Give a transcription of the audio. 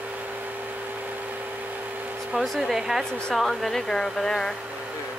Supposedly they had some salt and vinegar over there.